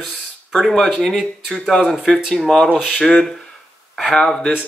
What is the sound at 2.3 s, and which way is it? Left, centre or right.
Speech, centre.